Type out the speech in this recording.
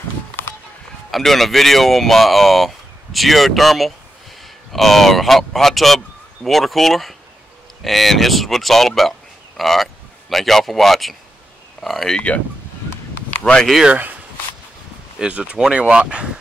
I'm doing a video on my geothermal hot tub water cooler, and this is what it's all about. Alright, thank y'all for watching. Alright, here you go. Right here is the 20 watt.